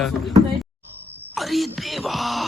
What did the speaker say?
अरे देवा.